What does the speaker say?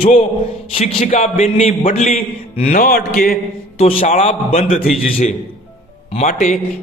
જો શિક્ષિકા બેનની બદલી ન અટકે તો શાળા બંધ થઈ જશે. માટે.